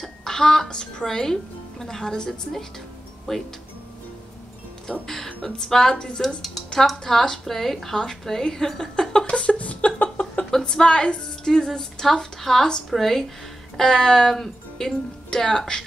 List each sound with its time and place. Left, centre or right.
0.0 s a sound: centre
1.0 s a woman's voice: centre
5.0 s a woman's voice: centre
5.9 s a woman's voice: left
9.2 s a sound: left
10.7 s a woman's voice: left
15.2 s a woman's voice: centre